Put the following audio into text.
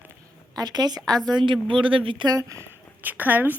Arkadaşlar, az önce burada bir tane çıkarmış.